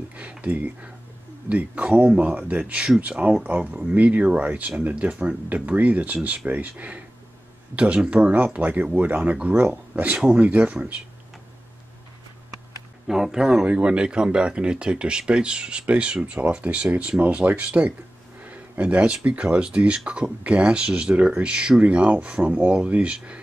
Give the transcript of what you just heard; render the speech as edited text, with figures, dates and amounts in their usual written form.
The coma that shoots out of meteorites and the different debris that's in space doesn't burn up like it would on a grill. That's the only difference. Now, apparently, when they come back and they take their spacesuits off, they say it smells like steak. And that's because these gases that are shooting out from all of these